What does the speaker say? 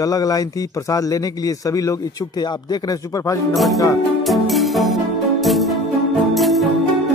अलग लाइन थी। प्रसाद लेने के लिए सभी लोग इच्छुक थे। आप देख रहे हैं सुपर फास्ट। नमस्कार।